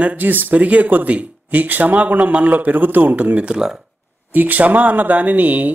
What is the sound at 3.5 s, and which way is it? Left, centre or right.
Speech, centre.